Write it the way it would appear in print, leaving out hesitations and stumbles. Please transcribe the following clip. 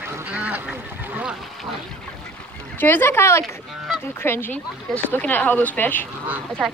Dude, isn't that kind of like cringy? Just looking at all those fish attack.